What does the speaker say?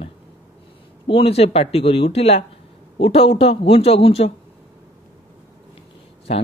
ପୁଣି ସେ ପାଟି କରି ଉଠିଲା, ଉଠ ଉଠ, ଘୁଞ୍ଚ ଘୁଞ୍ଚ।